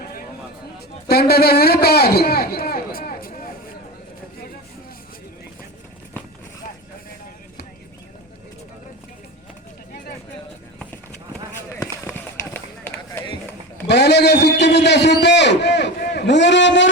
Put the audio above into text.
ತಂಡದ ವಿರುದ್ಧವಾಗಿ. ಬಲೆಗೆ ಸಿಕ್ಕಿಬಿದ್ದ ಸುದ್ದು 3-3.